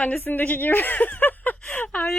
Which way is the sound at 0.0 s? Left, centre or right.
Left.